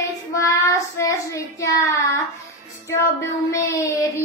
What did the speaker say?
Ваше життя, щоби в мирі.